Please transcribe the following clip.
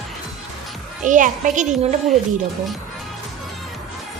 এই এক প্যাকই 3 ঘন্টা পুরো দিয়ে দেবো।